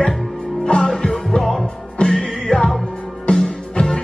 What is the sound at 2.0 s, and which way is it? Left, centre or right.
Music, left.